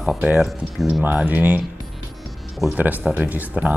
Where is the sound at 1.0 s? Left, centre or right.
Right.